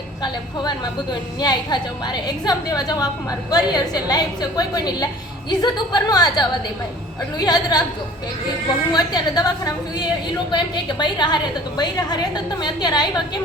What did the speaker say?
કાલે સવારમાં બધો ન્યાય થાજો. મારે એક્ઝામ દેવા જાવ, આખું મારું કરિયર છે, લાઈફ છે, કોઈ કોઈની ઇજ્જત ઉપર નો આ જવા દે ભાઈ, એટલું યાદ રાખજો કે હું અત્યારે દવાખાનામાં છું. એ લોકો એમ કહે કે બૈરા હારે હતા, તો બૈરા હારે હતા, તમે અત્યારે આવ્યા કેમ?